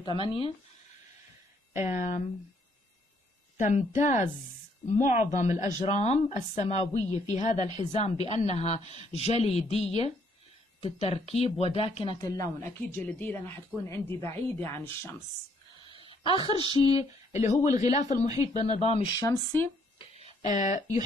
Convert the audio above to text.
8. تمتاز معظم الأجرام السماوية في هذا الحزام بأنها جليدية التركيب وداكنة اللون. أكيد جليدية لأنها حتكون عندي بعيدة عن الشمس. آخر شيء اللي هو الغلاف المحيط بالنظام الشمسي.